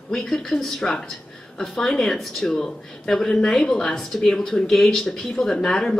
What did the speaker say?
We could construct a finance tool that would enable us to be able to engage the people that matter.